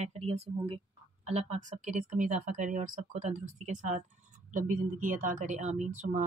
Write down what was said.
खैरियत से होंगे। अल्लाह पाक सबके रिज़्क़ में इज़ाफ़ा करे और सबको तंदुरुस्ती के साथ लंबी ज़िंदगी अता करे, आमीन सुम्मा।